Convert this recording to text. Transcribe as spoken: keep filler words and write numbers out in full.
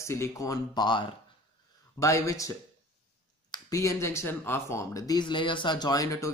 Silicon bar by which P N junction are formed. These layers are joined together.